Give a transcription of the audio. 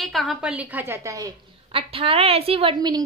कहाँ पर लिखा जाता है। 18 ऐसी वर्ड मीनिंग।